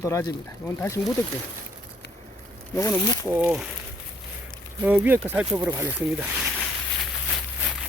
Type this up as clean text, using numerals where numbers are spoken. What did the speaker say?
도라지입니다. 이건 다시 묻을게요. 요거는 묻고 저 위에 거 살펴보러 가겠습니다.